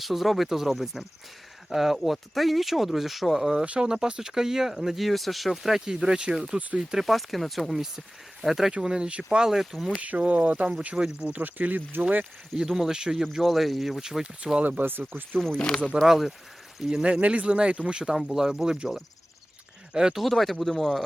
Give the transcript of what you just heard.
Що зробить, то зробить з ним. От. Та й нічого, друзі, що ще одна пасточка є. Надіюся, що в третій, до речі, тут стоїть три пастки на цьому місці. Третю вони не чіпали, тому що там, вочевидь, був трошки літ бджоли, і думали, що є бджоли, і, вочевидь, працювали без костюму і забирали, і не лізли в неї, тому що там були бджоли. Того давайте будемо.